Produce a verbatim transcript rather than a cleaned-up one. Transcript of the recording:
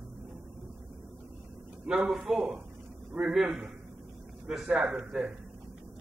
Number four, remember the Sabbath day.